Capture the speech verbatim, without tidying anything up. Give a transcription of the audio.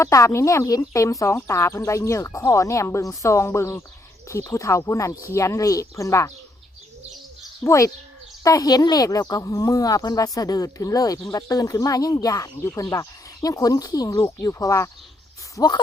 ตาบนี่แนมเห็นเต็มสองตาเพิ่นว่าเหยิกข้อแนมเบิงซองเบิงที่ผู้เฒ่าผู้นั้นเขียนเลขเพิ่นว่า บ่วยแต่เห็นเลขแล้วก็หูเมื่อเพิ่นว่าเสดิดขึ้นเลยเพิ่นว่าตื่นขึ้นมายังย่านอยู่เพิ่นว่ายังขนคิงลุกอยู่เพราะว่า บ่เคย